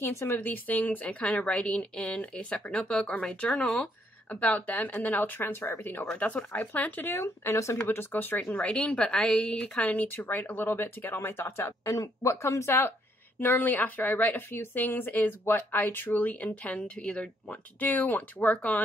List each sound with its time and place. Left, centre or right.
0.1 s speech: left
0.4 s a woman's voice: left
2.9 s a woman's voice: centre; by 5.4 s left
5.4 s speech: left
6.1 s speech: left
7.2 s speech: left
7.7 s speech: left
8.6 s a woman's voice: centre
9.8 s speech: left
13.4 s speech: left
17.7 s speech: left